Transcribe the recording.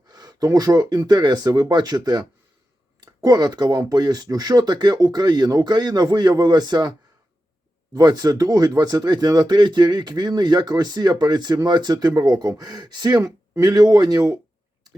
Тому що інтереси, ви бачите, коротко вам поясню, що таке Україна. Україна виявилася 22, 23, на третій рік війни, як Росія перед 17-м роком. 7 мільйонів.